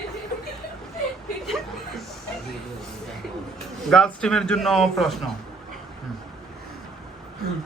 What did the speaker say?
Girls টিমের জন্য প্রশ্ন।